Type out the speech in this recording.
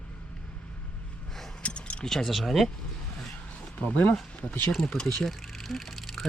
Включай зажигание. Пробуємо. Потече, не потече.